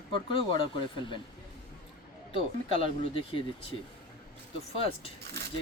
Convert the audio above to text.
ঝটপট করে অর্ডার করে ফেলবেন। তো আমি কালারগুলো দেখিয়ে দিচ্ছি। তো ফার্স্ট যে